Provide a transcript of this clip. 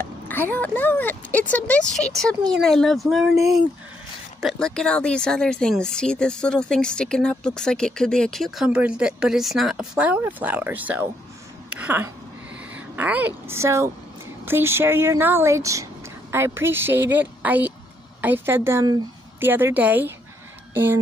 I don't know. It's a mystery to me, and I love learning. But look at all these other things. See this little thing sticking up? Looks like it could be a cucumber, but it's not a flower flower, so, huh. All right, so please share your knowledge. I appreciate it. I fed them the other day, and